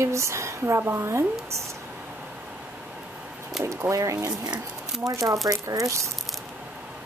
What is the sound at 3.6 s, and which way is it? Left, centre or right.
Speech, right.